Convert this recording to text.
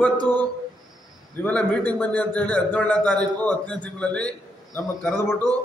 ಇವತ್ತು ನೀವೆಲ್ಲ ಮೀಟಿಂಗ್ ಬನ್ನಿ ಅಂತೇಳಿ 17ನೇ ತಾರೀಕು 10ನೇ ತಿಂಗಳಲ್ಲಿ ನಮ್ಮ ಕರೆದುಬಿಟ್ಟು.